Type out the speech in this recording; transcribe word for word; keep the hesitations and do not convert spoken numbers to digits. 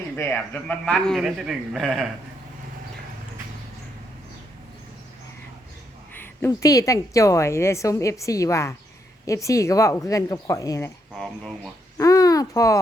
แบบแล้วมันมันอยู่ได้จะหนึ่งเลย ลุงตี้ตั้งจ่อยได้สม เอฟ ซี ว่า เอฟ ซี ก็เว่าคือกันกับข่อยนี่แหละ พร้อมลงหมด อ้าพอ